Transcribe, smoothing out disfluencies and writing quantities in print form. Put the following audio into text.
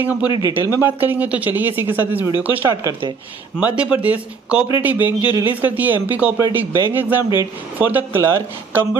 हम पूरी डिटेल में बात करेंगे। तो चलिए इसी के साथ इस वीडियो को स्टार्ट करते हैं। मध्य प्रदेश कोऑपरेटिव बैंक जो रिलीज करती है MP cooperative bank exam date for the clerk computer।